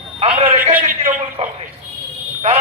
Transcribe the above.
আমরা রেখেছি তৃণমূল কংগ্রেস। তারা।